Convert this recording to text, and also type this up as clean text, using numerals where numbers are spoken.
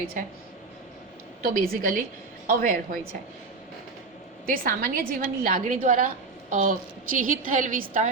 છે? તો basically aware હોય છે. તે સામાન્ય જીવનની લાગણી દ્વારા ચિહ્નિત થયેલ વિસ્તાર.